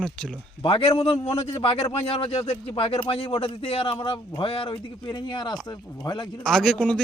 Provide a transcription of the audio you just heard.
হচ্ছিল। বাঘের মতন মনে হচ্ছে যে বাঘের পাঁচ, আর দেখছি বাঘের পাঁচই ওটা দিতে, আর আমরা ভয় আর ওইদিকে পেরে নিয়ে আর রাস্তায় ভয় লাগছিল। আগে কোনোদিন।